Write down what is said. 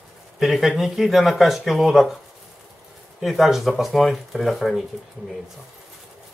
Переходники для накачки лодок и также запасной предохранитель имеется.